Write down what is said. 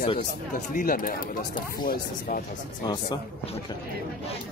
Ja, das Lilane, aber das davor ist das Rathaus. Ach so, okay.